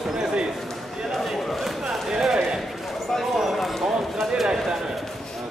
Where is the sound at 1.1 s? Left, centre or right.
Centre.